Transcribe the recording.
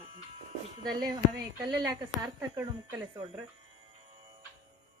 ಇತ್ತದಲ್ಲೇ ಹವೆ ಕಲ್ಲಲ್ಲಿ ಹಾಕ ಸಾರ್ಥಕಡು ಮುಕ್ಕಲೆ ಸೋಡ್ರೆ.